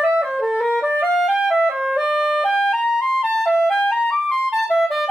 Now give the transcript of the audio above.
(no speech)